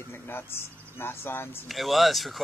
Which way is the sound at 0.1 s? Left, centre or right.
Left.